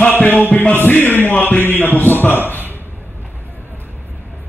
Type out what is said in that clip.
يخاطروا بمصير مواطنين بسطاء.